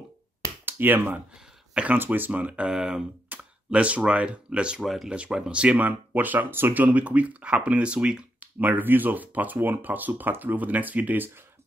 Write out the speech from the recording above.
Yeah, man. I can't wait, man. Let's ride, let's ride, let's ride, man. So yeah, man, watch out. So John Wick week happening this week. My reviews of part 1, part 2, part 3 over the next few days.